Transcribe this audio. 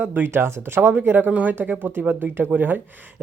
দুইটা আছে। তো স্বাভাবিক এরকমই হয়ে থাকে, প্রতিবার দুইটা করে হয়।